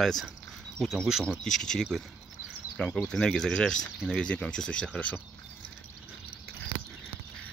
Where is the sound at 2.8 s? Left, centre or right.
Centre.